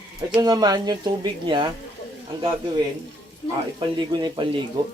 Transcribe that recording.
Ito naman yung tubig niya, ang gagawin, ipanligo na ipanligo.